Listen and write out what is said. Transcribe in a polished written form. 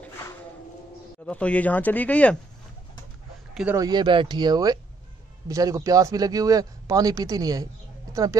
तो दोस्तों ये यहाँ चली गई है, किधर हो ये बैठी है, वो बेचारी को प्यास भी लगी हुई है, पानी पीती नहीं है इतना।